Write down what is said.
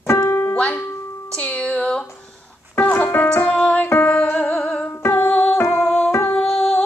1, 2, of the tiger. Oh.